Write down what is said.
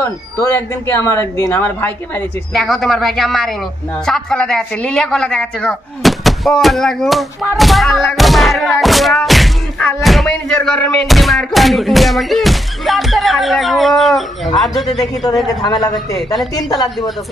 তোর একদিন কি আমার একদিন, আমার ভাইকে মেরেছিস তুই। দেখো তোমার ভাইকে আমি মারিনি, না। সাত কলা দেখাচ্ছে, লিলিয়া কলা দেখাচ্ছে গো। ও আল্লাহ গো, আল্লাহ গো, মারো না গো, আল্লাহ গো, মেয়ে নিজের ঘরের মেয়ে নিজে মার খাওয়ালি তুই আমাকে। আল্লাহ গো। আর যদি দেখি তোদেরকে ঝামেলা করতে, তাহলে 3 তালাক দিব তোকে।